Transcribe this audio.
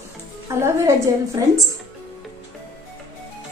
Aloe vera gel friends.